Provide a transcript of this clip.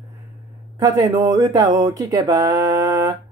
風の歌を聴けば。